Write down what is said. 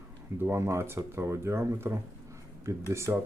12 діаметру під 10.